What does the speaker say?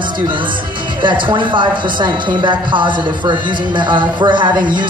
Students that 25% came back positive for having used.